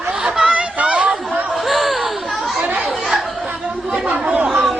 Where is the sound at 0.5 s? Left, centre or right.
Right.